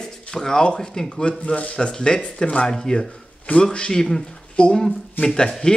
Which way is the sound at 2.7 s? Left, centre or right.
Centre.